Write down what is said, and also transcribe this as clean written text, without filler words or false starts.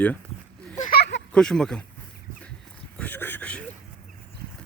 Koşun bakalım. Koş koş koş.